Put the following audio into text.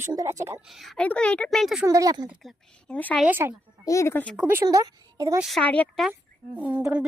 সুন্দর আছে এখানে। আর এই দেখুন, এইটার প্যান্টটা সুন্দরই আপনাদের লাগবে। এখন শাড়ি আর শাড়ি, এই দেখুন খুবই সুন্দর। এই দেখুন শাড়ি একটা, দেখুন।